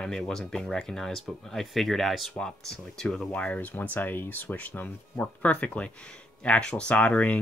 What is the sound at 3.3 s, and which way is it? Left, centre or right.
Speech, left.